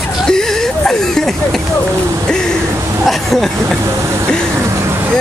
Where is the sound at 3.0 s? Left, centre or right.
Centre.